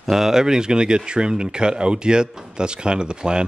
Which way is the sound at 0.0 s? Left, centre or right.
Centre.